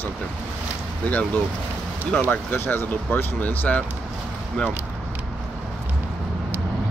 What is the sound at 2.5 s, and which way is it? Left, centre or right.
Speech, left.